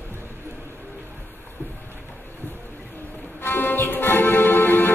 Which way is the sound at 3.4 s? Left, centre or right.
Left.